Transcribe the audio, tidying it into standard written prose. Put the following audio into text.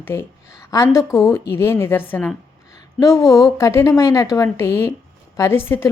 అందుకు ఇదే నిదర్శనం. నువ్వు కఠినమైనటువంటి పరిస్థితులు.